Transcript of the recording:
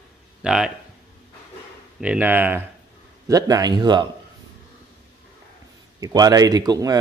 Đấy. Nên là rất là ảnh hưởng. Thì qua đây thì cũng